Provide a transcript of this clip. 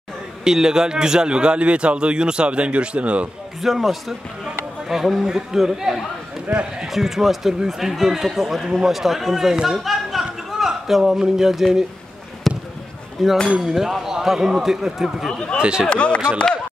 İllegal güzel bir galibiyet aldı. Yunus abiden görüşlerini alalım. Güzel maçtı. Takımımı kutluyorum. 2-3 maçtır bir üstümüzde ölü top yok. Bu maçta attığımıza inanıyorum. Devamının geleceğini inanıyorum yine. Takımımı tekrar tebrik ediyorum. Teşekkürler, başarılar.